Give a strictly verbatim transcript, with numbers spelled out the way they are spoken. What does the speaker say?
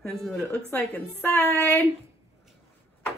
This is what it looks like inside.